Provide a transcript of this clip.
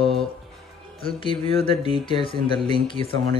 I'll give you the details in the link if someone